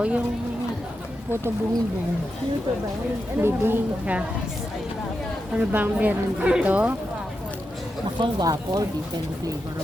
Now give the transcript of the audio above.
Yung puto bumbong. Bibingka. Ano bang meron dito? Ako, waffle. Different flavor.